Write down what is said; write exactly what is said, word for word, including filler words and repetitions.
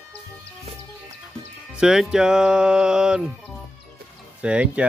แสงจันทร์ แสงจันทร์.